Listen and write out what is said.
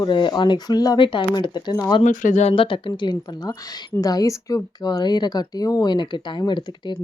ஒரு அன்றைக்கி ஃபுல்லாகவே டைம் எடுத்துகிட்டு, நார்மல் ஃப்ரிட்ஜாக இருந்தால் டக்குன்னு க்ளீன் பண்ணலாம். இந்த ஐஸ் க்யூப் குறையிற காட்டியும் எனக்கு டைம் எடுத்துக்கிட்டே.